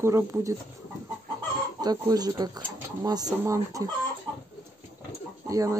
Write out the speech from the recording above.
Скоро будет такой же, как масса мамки. Я